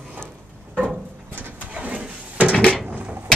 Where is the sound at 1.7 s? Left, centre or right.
Right.